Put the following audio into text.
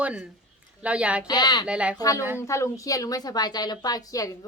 เราอย่าเครียดหลาย ๆ คนนะ ถ้าลุงเครียดลุงไม่สบายใจแล้วป้าเครียด